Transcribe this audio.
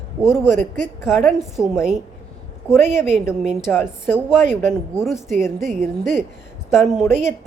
ஒருவருக்கு கடன் சுமை குறைய வேண்டும் என்றால் செவ்வாயுடன் குரு சேர்ந்து இருந்து தம்முடைய